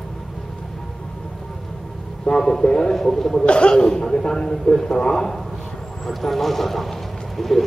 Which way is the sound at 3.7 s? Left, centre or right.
Left.